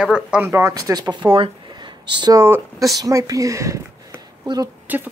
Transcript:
Never unboxed this before, so this might be a little difficult.